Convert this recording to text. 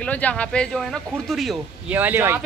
लो जहाँ पे जो है ना खुरदुरी हो, ये वाली।